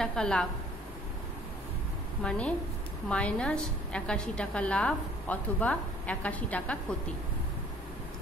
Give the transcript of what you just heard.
টাকা লাভ, মানে -81 টাকা লাভ অথবা 81 টাকা ক্ষতি।